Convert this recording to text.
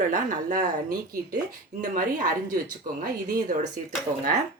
நல்லா நீக்கிட்டு இந்த மாதிரி அரிஞ்சு வச்சுக்கோங்க. இதையும் இதோட சேர்த்துக்கோங்க.